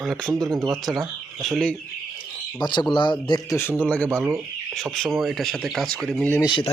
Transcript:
অনেক সুন্দর কিন্তু বাচ্চাটা। আসলেই বাচ্চাগুলা দেখতে সুন্দর লাগে, ভালো। সবসময় এটার সাথে কাজ করে মিলেমিশে।